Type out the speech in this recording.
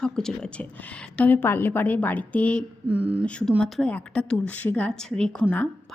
সব কিছু রয়েছে। তবে পারলে পারে বাড়িতে শুধুমাত্র একটা তুলসী গাছ রেখো না।